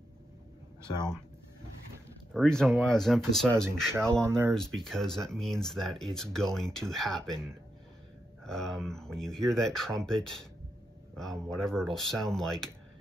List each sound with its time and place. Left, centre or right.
0.9 s speech: centre
2.3 s speech: centre
4.1 s speech: centre
4.6 s speech: centre